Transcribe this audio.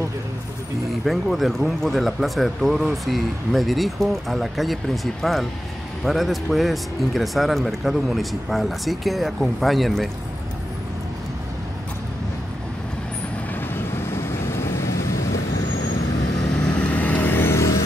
Y vengo del rumbo de la Plaza de Toros y me dirijo a la calle principal para después ingresar al mercado municipal. Así que acompáñenme.